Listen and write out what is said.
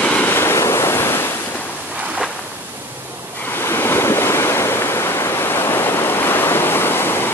(no speech)